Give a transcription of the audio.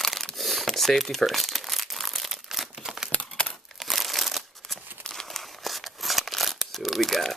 Safety first. See what we got.